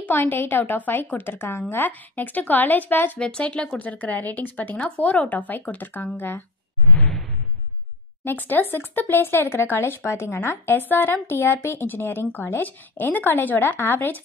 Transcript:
3.8 out of 5 கொடுத்துருக்காங்க. Next college batch வெப்சைட்டில் கொடுத்துருக்கிற ரேட்டிங்ஸ் பார்த்தீங்கன்னா 4 அவுட் ஆஃப் 5 கொடுத்துருக்காங்க. நெக்ஸ்ட்டு சிக்ஸ்த் பிளேஸில் இருக்கிற காலேஜ் பார்த்தீங்கன்னா SRM TRP engineering college. இந்த காலேஜோட ஆவரேஜ்